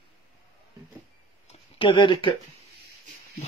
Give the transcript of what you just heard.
كذلك.